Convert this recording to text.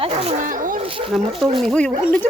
Asa mga un? Namutong ni. Huy, huwag na.